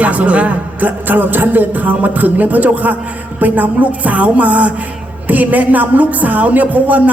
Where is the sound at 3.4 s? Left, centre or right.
Right.